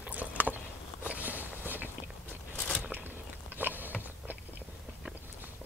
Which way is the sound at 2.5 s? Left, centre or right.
Centre.